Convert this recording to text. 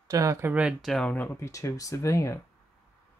darker red down, it'll be too severe.